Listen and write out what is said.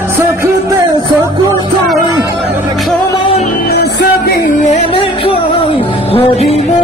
চকুতে চকু থৈ সমান চাবি এনেকৈ হৰি।